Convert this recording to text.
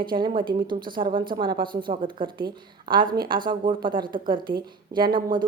चॅनलमध्ये मी तुमचं सर्वांचं मनापासून स्वागत करते. आज मी असा गोड पदार्थ करते ज्यांना.